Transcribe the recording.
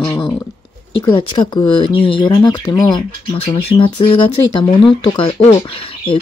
いくら近くに寄らなくても、その飛沫がついたものとかを、